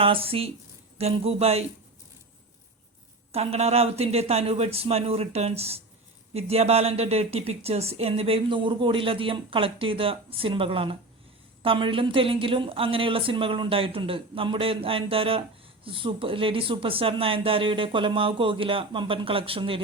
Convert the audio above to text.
റാസി, ഗംഗുബായ്, കങ്കണ റാവത്തിന്റെ തനു weds Manu returns, വിദ്യാബാലന്റെ dirty pictures എന്നിവയും 100 കോടിയിലധികം collect ചെയ്ത സിനിമകളാണ്. തമിഴിലും തെലുങ്കിലും അങ്ങനെയുള്ള സിനിമകൾ ഉണ്ടായിട്ടുണ്ട്. നമ്മുടെ Nayanthara, lady super star നയൻതാരയുടെ കൊലമാവ് Kokila വമ്പൻ കളക്ഷൻ നേടി.